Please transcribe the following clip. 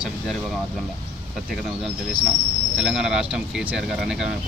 విద్యార్థి విభాగం ఆధ్వర్యంలో ప్రత్యేకత ఉదయం తెలిసిన తెలంగాణ రాష్ట్రం కేసీఆర్ గారు అనేక.